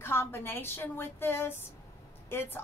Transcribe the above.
Combination with this, it's